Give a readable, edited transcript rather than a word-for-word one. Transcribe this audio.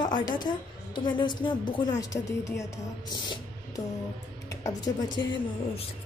आटा था तो मैंने उसमें अब्बू को नाश्ता दे दिया था, तो अब जो बचे हैं मैं उस।